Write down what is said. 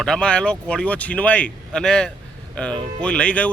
મોઢામાં આવેલો કોળીઓ છીનવાઈ અને કોઈ લઈ ગયું.